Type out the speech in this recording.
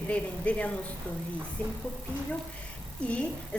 Гривень 98 копійок і